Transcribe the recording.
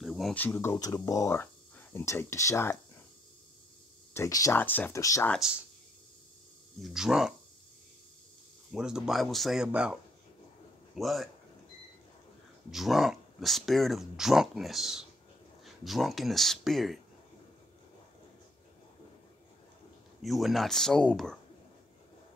They want you to go to the bar and take the shot. Take shots after shots. You drunk. What does the Bible say about what? Drunk. The spirit of drunkenness. Drunk in the spirit. You are not sober.